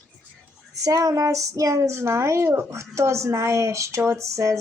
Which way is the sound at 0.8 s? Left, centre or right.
Right.